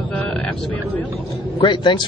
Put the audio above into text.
The apps we have available. Great, thanks.